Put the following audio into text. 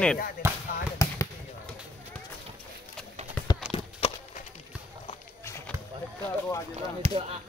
Menit.